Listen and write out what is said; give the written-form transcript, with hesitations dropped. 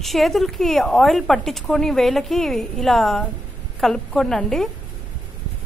చేతులకి ఆయిల్ పట్టించుకొని వేలకి ఇలా కలుపుకోండి.